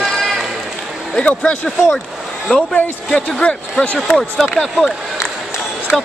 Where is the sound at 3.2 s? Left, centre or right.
Left.